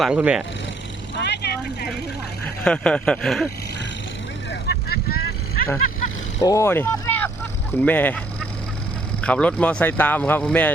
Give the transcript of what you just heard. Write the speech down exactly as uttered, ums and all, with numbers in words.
หลังคุณแม่ โอ้นี่ คุณแม่ ขับรถมอไซค์ตามครับคุณแม่